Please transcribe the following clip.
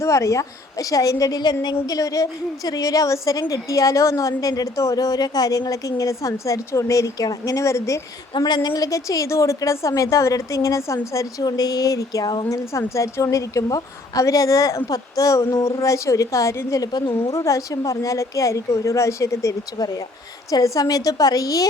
പറയുക. പക്ഷേ അതിന്റെ ഇടയിൽ എന്തെങ്കിലും ഒരു ചെറിയൊരു അവസരം കിട്ടിയാലോ എന്ന് പറഞ്ഞിട്ട് എന്റെ അടുത്ത് ഓരോരോ കാര്യങ്ങളൊക്കെ ഇങ്ങനെ സംസാരിച്ചു കൊണ്ടേയിരിക്കുകയാണ്. ഇങ്ങനെ വെറുതെ നമ്മളെന്തെങ്കിലുമൊക്കെ ചെയ്തു കൊടുക്കുന്ന സമയത്ത് അവരുടെ അടുത്ത് ഇങ്ങനെ സംസാരിച്ചു കൊണ്ടേയിരിക്കുക. അങ്ങനെ സംസാരിച്ചു കൊണ്ടിരിക്കുമ്പോൾ അവരത് 10 100 പ്രാവശ്യം ഒരു കാര്യം ചിലപ്പോൾ 100 പ്രാവശ്യം പറഞ്ഞാലൊക്കെ ആയിരിക്കും ഒരു പ്രാവശ്യമൊക്കെ തിരിച്ച് പറയുക. ചില സമയത്ത് പറയുകയേ.